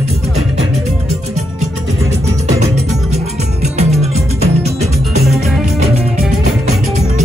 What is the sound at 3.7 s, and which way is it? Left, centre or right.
Music, right.